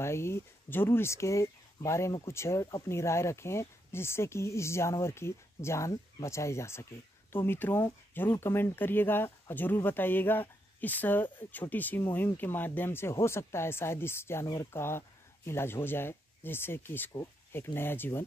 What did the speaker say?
भाई ज़रूर इसके बारे में कुछ अपनी राय रखें, जिससे कि इस जानवर की जान बचाई जा सके। तो मित्रों ज़रूर कमेंट करिएगा और ज़रूर बताइएगा। इस छोटी सी मुहिम के माध्यम से हो सकता है शायद इस जानवर का इलाज हो जाए, जिससे कि इसको एक नया जीवन।